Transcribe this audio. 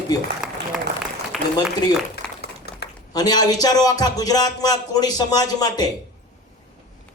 સભ્યો અને મંત્રીઓ અને આ વિચારો આખા ગુજરાતમાં કોળી સમાજ માટે.